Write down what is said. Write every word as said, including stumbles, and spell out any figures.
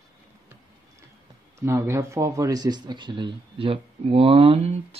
Now we have four vertices actually. You have one,